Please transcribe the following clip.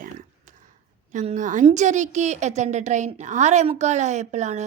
ഞങ്ങൾ 5:30-ക്ക് എത്തേണ്ട ട്രെയിൻ 6:45 ആയപ്പോഴാണ്.